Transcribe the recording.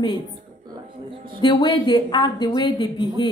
The way they act, the way they behave.